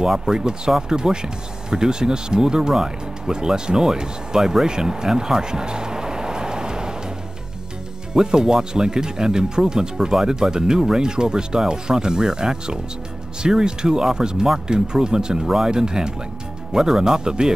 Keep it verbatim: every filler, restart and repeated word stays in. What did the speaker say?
Operate with softer bushings, producing a smoother ride with less noise, vibration, and harshness. With the Watts linkage and improvements provided by the new Range Rover style front and rear axles, Series two offers marked improvements in ride and handling, whether or not the vehicle